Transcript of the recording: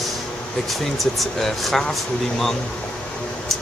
Ik vind het gaaf hoe die man.